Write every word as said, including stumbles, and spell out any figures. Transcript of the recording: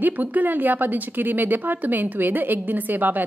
පුද්ගලයන් ලියාපදිංචි කිරීමේ දෙපාර්තමේන්තුවේද එක් දින සේවාව.